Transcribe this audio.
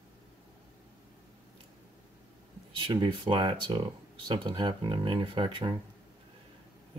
It should be flat, so something happened in manufacturing.